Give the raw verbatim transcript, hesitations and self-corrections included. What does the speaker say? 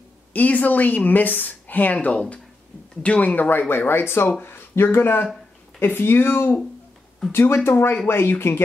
Easily mishandled doing the right way, right? So you're gonna, if you do it the right way, you can get